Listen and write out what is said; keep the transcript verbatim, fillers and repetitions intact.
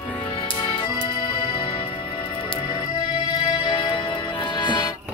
Thing. This song is played for their football matches.